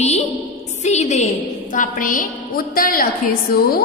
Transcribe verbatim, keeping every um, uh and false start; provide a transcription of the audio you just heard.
C દે. તો આપણે ઉત્તર લખીશું.